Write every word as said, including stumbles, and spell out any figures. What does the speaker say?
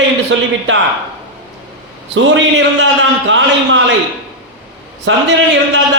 என்று சொல்லிவிட்டார். சூரியன் இருந்தால் தான் காலை மாலை, சந்திரன் இருந்தால்.